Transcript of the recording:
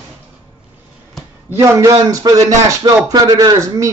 Young Guns for the Nashville Predators,